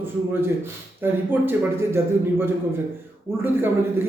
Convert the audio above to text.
শুরু করেছে। তার রিপোর্ট চেয়ে পাঠিয়েছে জাতীয় নির্বাচন কমিশন। উল্টো দিকে আমরা যদি দেখি।